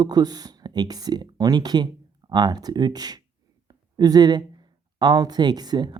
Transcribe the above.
9 eksi 12 artı 3 üzeri 6 eksi.